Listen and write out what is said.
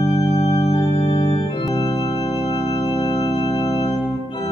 (no speech)